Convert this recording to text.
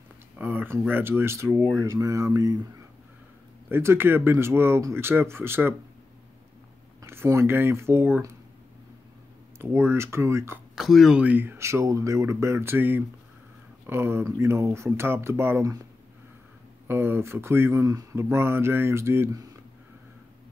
Congratulations to the Warriors, man. I mean, they took care of business well, except for in Game 4. The Warriors clearly showed that they were the better team. From top to bottom. For Cleveland, LeBron James did.